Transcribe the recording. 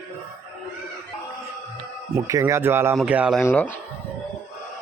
ముఖ్యంగా జ్వాలాముఖి ఆలయంలో.